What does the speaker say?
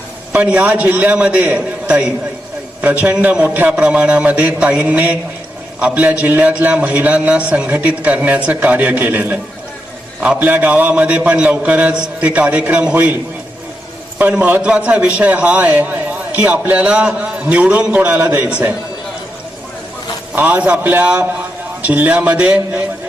पण या जिल्ह्यामध्ये ताई प्रचंड मोठ्या प्रमाणामध्ये ताईंनी आपल्या जिल्ह्यातल्या महिलांना संघटित करण्याचं कार्य केलेलं आहे. आपल्या गावामध्ये पण लवकरच ते कार्यक्रम होईल. पण महत्वाचा विषय हा आहे की आपल्याला निवडून कोणाला द्यायचंय. आज आपल्या जिल्ह्यामध्ये.